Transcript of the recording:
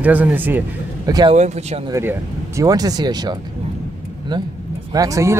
He doesn't want to see it. Okay, I won't put you on the video. Do you want to see a shark? No. Max, are you